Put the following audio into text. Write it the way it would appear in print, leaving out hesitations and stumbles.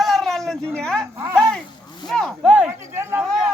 நினைச்சீங்க? டேய், என்ன? டேய்.